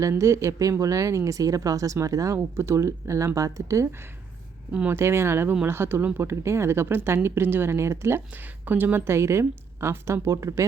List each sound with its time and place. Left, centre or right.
0.0 s speech: right
4.9 s speech: right